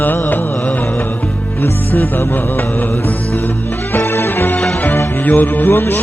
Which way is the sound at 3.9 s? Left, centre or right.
Left.